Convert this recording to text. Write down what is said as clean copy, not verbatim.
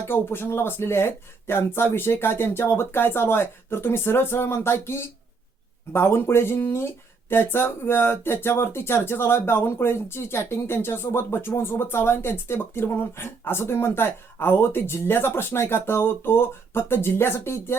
किंवा उपोषणाला बसलेले आहेत, त्यांचा विषय काय, त्यांच्याबाबत काय चालू आहे? तर तुम्ही सरळ सरळ म्हणताय की बावनकुळेजींनी त्याच्यावरती चर्चा चालू आहे, बावनकुळेंची चॅटिंग त्यांच्यासोबत बच्चूभाऊंसोबत चालू आहे आणि त्यांचं ते बघतील म्हणून असं तुम्ही म्हणताय. अहो, ते जिल्ह्याचा प्रश्न आहे का? तो तो फक्त जिल्ह्यासाठी?